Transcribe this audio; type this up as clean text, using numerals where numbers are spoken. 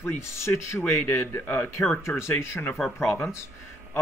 Situated characterization of our province.